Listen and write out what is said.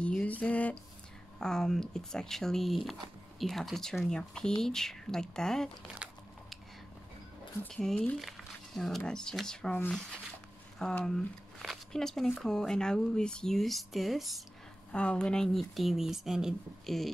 Use it. It's actually, you have to turn your page like that. Okay, so that's just from Peanuts Pen & Co. And I always use this when I need dailies, and it